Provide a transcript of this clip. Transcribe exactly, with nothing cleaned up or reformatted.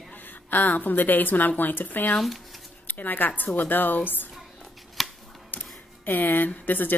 Um, from the days when I'm going to film. And I got two of those. And this is just